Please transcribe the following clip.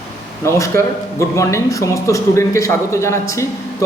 নমস্কার, good morning, সমস্ত স্টুডেন্টকে স্বাগত জানাচ্ছি। তো।